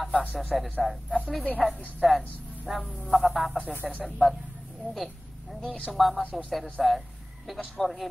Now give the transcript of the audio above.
Si Jose Rizal. Actually, they had this chance na makatakas si Jose Rizal, but hindi sumama si Jose Rizal because for him,